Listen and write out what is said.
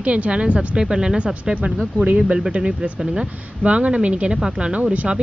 என் channel subscribe பண்ணலைன்னா subscribe பண்ணுங்கள், கூடவே பெல் பட்டனையும் ப்ரெஸ் பண்ணுங்கள். வாங்க நம்ம இன்றைக்கி என்ன பார்க்கலாம்னா, ஒரு ஷாப்பிங்.